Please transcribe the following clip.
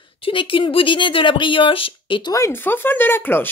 Tu n'es qu'une boudinée de la brioche, et toi une fofolle de la cloche.